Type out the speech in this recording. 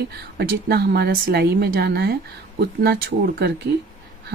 और जितना हमारा सिलाई में जाना है उतना छोड़ करके।